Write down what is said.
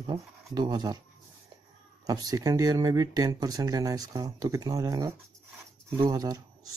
2000। अब second year में भी 10% लेना है इसका, तो कितना हो जाएगा? 2000।